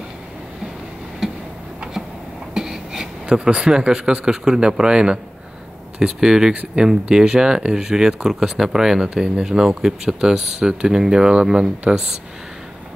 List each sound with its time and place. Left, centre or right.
1.2 s tick-tock: centre
2.5 s a sound: centre
3.3 s speech: right